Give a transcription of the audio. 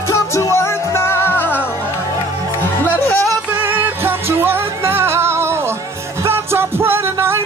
Come to earth now. Let heaven come to earth now. That's our prayer tonight.